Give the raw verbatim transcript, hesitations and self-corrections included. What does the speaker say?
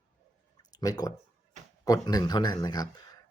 ไม่กด กด หนึ่ง เท่านั้นนะครับ